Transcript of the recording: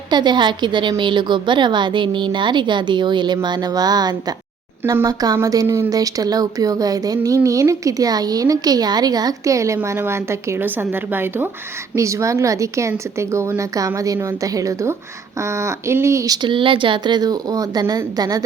ಕಟ್ಟದೆ ಹಾಕಿದರೆ ಮೇಲು ಗೊಬ್ಬರವಾದೆ ನೀನಾರಿಗಾದೆಯೋ ಎಲೆ ಮಾನವ ಅಂತ. ನಮ್ಮ ಕಾಮಧೇನುವಿಂದ ಇಷ್ಟೆಲ್ಲ ಉಪಯೋಗ ಇದೆ, ನೀನು ಏನಕ್ಕಿದೆಯಾ, ಏನಕ್ಕೆ ಯಾರಿಗೆ ಆಗ್ತೀಯಾ ಎಲೆ ಮಾನವ ಅಂತ ಕೇಳೋ ಸಂದರ್ಭ ಇದು. ನಿಜವಾಗ್ಲೂ ಅದಕ್ಕೆ ಅನಿಸುತ್ತೆ ಗೋವನ್ನ ಕಾಮಧೇನು ಅಂತ ಹೇಳೋದು. ಇಲ್ಲಿ ಇಷ್ಟೆಲ್ಲ ಜಾತ್ರೆದು ದನದ.